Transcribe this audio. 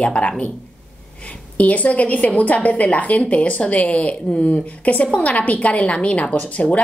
Para mí. Y eso de que dice muchas veces la gente, eso de que se pongan a picar en la mina, pues seguramente.